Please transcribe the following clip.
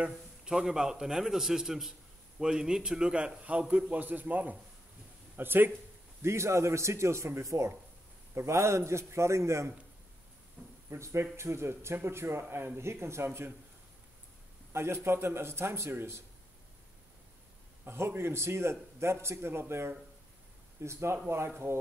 Talking about dynamical systems, well, you need to look at how good was this model. I take these are the residuals from before, but rather than just plotting them with respect to the temperature and the heat consumption, I just plot them as a time series. I hope you can see that that signal up there is not what I call